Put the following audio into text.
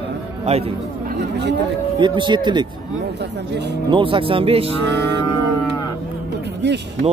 Ayting. 77lik. 77lik. 085. 085. 35.